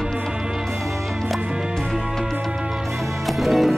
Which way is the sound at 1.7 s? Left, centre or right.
Centre.